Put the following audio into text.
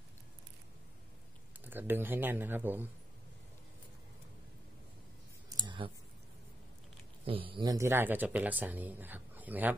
แล้วก็ดึงให้แน่นนะครับผม นะครับ นี่เงินที่ได้ก็จะเป็นลักษณะนี้นะครับเห็นไหมครับ